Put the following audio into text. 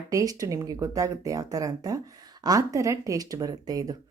Taste ನಿಮಗೆ ಗೊತ್ತಾಗುತ್ತೆ ಯಾವ ಥರ ಅಂತ, ಆ ಥರ ಟೇಸ್ಟ್ ಬರುತ್ತೆ ಇದು.